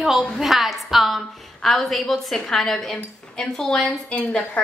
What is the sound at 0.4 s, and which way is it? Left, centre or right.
A woman's voice, centre.